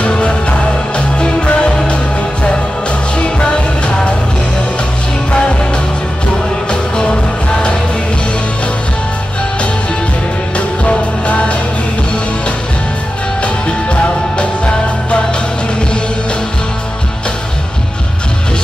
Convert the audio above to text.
ว่าอายให้ไหมไม่เจ็บใช่ไหมหายเหนื่อยใช่ไหมเจ็บป่วยก็คงหายดี ที่เหนื่อยก็คงหายดี ไปกลับมาจากฝันดี